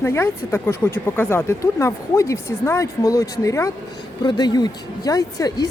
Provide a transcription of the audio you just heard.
На яйця також хочу показати. Тут на вході всі знають, в молочний ряд продають яйця і